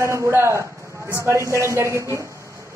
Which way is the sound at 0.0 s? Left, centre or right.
Right.